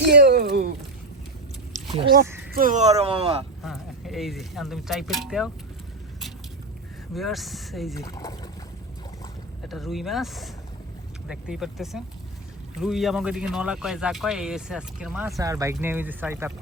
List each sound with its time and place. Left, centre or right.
0.0 s a sound: right
1.7 s a sound: right
2.5 s speech: right
3.6 s speech: centre
7.1 s speech: centre
9.6 s speech: centre